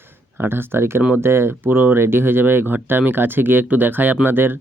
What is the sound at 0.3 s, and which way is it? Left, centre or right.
Speech, right.